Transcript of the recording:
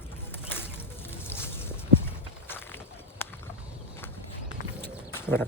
A veure.